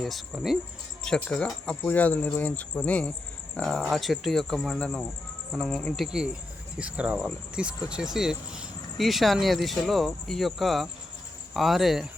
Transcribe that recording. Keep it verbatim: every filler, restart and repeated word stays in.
చేసుకొని చక్కగా ఆ పూజాదులు నిర్వహించుకొని ఆ చెట్టు యొక్క మండను మనము ఇంటికి తీసుకురావాలి. తీసుకొచ్చేసి ఈశాన్య దిశలో ఈ యొక్క ఆరే.